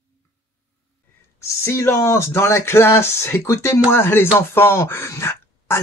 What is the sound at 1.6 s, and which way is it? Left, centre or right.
Speech, left.